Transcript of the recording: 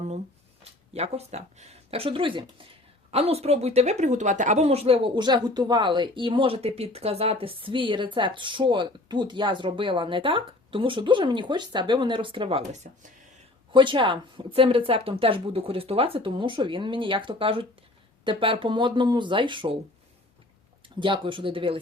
Якось так. Так що, друзі, ану спробуйте ви приготувати, або, можливо, вже готували і можете підказати свій рецепт, що тут я зробила не так, тому що дуже мені хочеться, аби вони розкривалися. Хоча цим рецептом теж буду користуватися, тому що він мені, як то кажуть, тепер по-модному зайшов. Дякую, що додивилися.